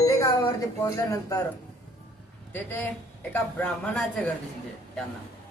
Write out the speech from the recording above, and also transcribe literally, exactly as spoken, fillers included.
ते गावावरती पोहोचल्यानंतर तेथे एका ब्राह्मणाचे घर दिसले त्यांना.